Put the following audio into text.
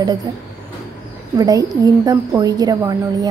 விடை இன்பம் பொழிகிற வானொலியாம்.